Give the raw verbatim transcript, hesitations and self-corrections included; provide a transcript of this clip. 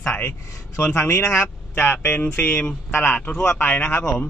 ๆส่วนฝั่งนี้นะครับจะเป็นฟิล์มตลาดทั่วๆไปนะครับผม